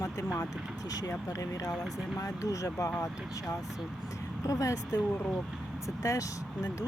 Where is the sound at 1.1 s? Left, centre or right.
Left.